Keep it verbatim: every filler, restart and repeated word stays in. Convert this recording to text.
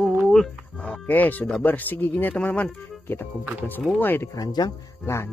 Oke, sudah bersih giginya teman-teman. Kita kumpulkan semua ya di keranjang. Lanjut.